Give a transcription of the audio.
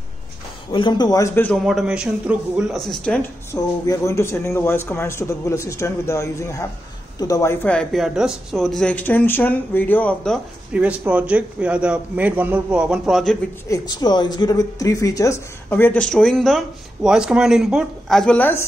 Welcome to voice-based home automation through Google Assistant. So we are going to sending the voice commands to the Google Assistant with the using app to the Wi-Fi IP address. So this is an extension video of the previous project. We have made one project which executed with three features. Now we are just showing the voice command input as well as.